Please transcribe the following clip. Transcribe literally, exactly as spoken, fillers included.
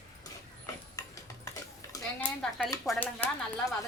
வெங்காயம், தக்காளி, புடலங்காய் நல்லா வத.